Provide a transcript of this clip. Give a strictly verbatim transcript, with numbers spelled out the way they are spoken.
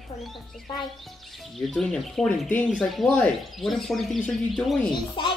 Important pictures. Bye. You're doing important things like what? What important things are you doing? She said.